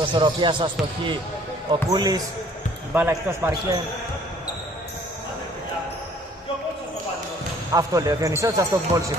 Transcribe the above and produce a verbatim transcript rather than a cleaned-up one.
Ισορροπίας αστοχή ο Κούλης, μπάλα εκτός παρκέ. Αυτό λέει ο Διονυσιώτης, αυτό που μόλις είπε.